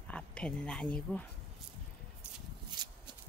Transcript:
앞에는 아니고.